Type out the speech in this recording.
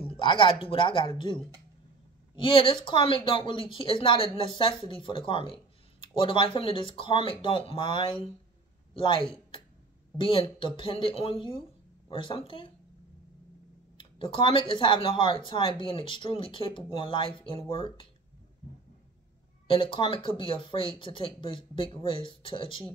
I got to do what I got to do. Yeah, this karmic don't really care. It's not a necessity for the karmic. Or divine feminine, this karmic don't mind, like, being dependent on you or something. The karmic is having a hard time being extremely capable in life and work. And the karmic could be afraid to take big, big risks to achieve.